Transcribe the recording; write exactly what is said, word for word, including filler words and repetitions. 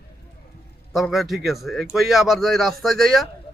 তারপর কয়, ঠিক আছে, এই কইয়া আবার যাই রাস্তায় যাইয়া।